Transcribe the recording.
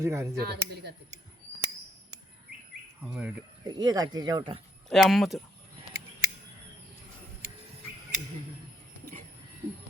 ഒരു കാര്യം ചെയ്യട്ടെ. ഈ കത്തിച്ചോട്ടെ. അമ്മ.